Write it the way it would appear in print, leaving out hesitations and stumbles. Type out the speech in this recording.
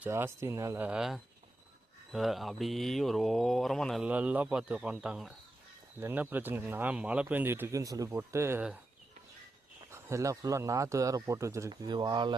ஜாஸ்தினால அப்படியே ஒரு ஓரமாக நல்லா பார்த்து உக்காந்துட்டாங்க. இதில் என்ன பிரச்சனைனா, மழை பெஞ்சிக்கிட்டு இருக்குன்னு சொல்லி போட்டு எல்லாம் ஃபுல்லாக நாற்று வேறு போட்டு வச்சுருக்கு. வாழை.